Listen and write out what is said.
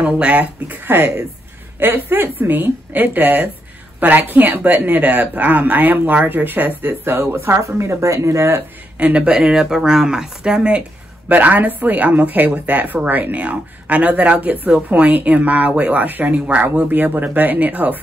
Gonna laugh because it fits me, it does, but I can't button it up. I am larger chested, so it was hard for me to button it up and to button it up around my stomach. But honestly, I'm okay with that for right now. I know that I'll get to a point in my weight loss journey where I will be able to button it, hopefully.